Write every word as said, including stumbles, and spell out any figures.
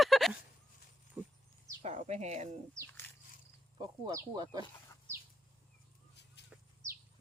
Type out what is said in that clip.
ฝากเอาไปแหน ก็คั่วคั่วก่อน